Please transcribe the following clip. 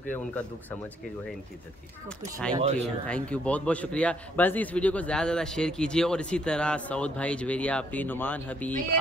के उनका दुख समझ के जो है इनकी इज्जत कीजिए। Thank you, thank you, बहुत बहुत शुक्रिया। बस इस वीडियो को ज़्यादा से ज़्यादा शेयर कीजिए और इसी तरह सऊद भाई, जवेरिया अपनी, नुमान हबीब।